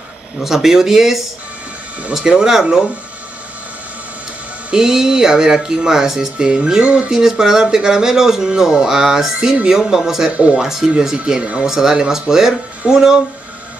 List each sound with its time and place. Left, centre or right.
0.4 s speech: centre
4.6 s speech: centre
6.3 s music: centre
7.1 s speech: centre
10.3 s music: right
10.6 s speech: centre
10.9 s speech: centre